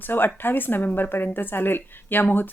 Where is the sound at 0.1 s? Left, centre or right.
Left.